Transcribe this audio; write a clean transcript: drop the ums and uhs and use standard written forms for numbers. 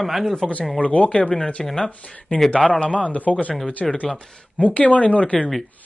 Manual focusing உங்களுக்கு okay அப்படின்னு நினைச்சீங்கன்னா நீங்க தாராளமா அந்த ஃபோக்கஸ் ரிங்கை வச்சு எடுக்கலாம். முக்கியமான இன்னொரு கேள்வி,